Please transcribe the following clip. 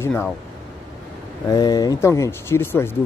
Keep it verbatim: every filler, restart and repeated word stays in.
Original. É, então, gente, tire suas dúvidas.